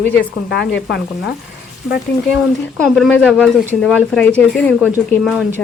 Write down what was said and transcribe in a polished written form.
చేసుకుంటా అని చెప్పి అనుకున్నా. బట్ ఇంకేముంది, కాంప్రమైజ్ అవ్వాల్సి వచ్చింది. వాళ్ళు ఫ్రై చేసి నేను కొంచెం కీమా ఉంచాను.